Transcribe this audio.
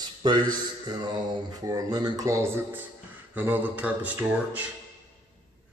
Space and for linen closets and other type of storage.